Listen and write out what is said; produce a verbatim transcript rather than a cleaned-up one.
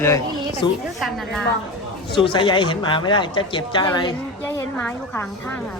เลย อีหลีกับสิคือกันนั่นล่ะ สู่สายใยเห็นหมาไม่ได้ จะเจ็บจะอะไร ยายเห็นยายเห็นหมาอยู่ข้างทางอ่ะ